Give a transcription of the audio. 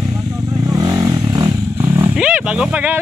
Eh, bago pa.